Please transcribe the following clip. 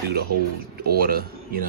Do the whole order, you know.